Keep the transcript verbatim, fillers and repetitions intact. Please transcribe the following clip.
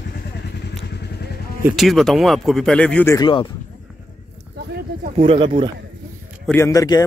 एक चीज़ बताऊंगा आपको भी, पहले व्यू देख लो आप पूरा का पूरा। और ये अंदर क्या है?